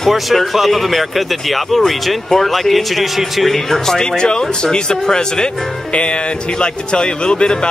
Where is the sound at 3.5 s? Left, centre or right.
Centre.